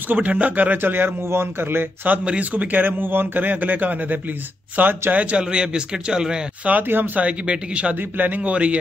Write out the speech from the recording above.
उसको भी ठंडा कर रहे हैं, चल यार मूव ऑन कर ले। साथ मरीज को भी कह रहे हैं मूव ऑन करें, अगले का आने दें प्लीज। साथ चाय चल रही है, बिस्किट चल रहे हैं। साथ ही हमसाये की बेटी की शादी प्लानिंग हो रही है।